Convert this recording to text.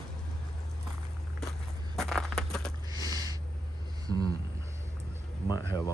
Might have